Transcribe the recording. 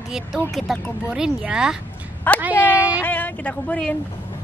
Gitu kita kuburin ya. Oke, ayo kita kuburin.